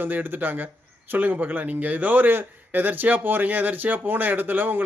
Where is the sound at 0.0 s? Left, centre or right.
Right.